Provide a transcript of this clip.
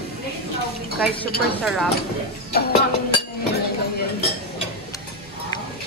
Guys, super sarap.